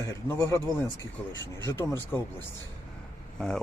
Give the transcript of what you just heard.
Новоград-Волинський колишній, Житомирська область.